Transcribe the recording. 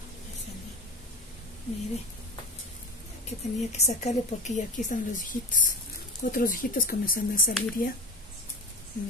Mire, que tenía que sacarle porque ya aquí están los hijitos. Otros hijitos comenzando a salir ya.